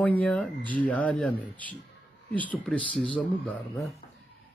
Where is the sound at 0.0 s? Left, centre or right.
Centre.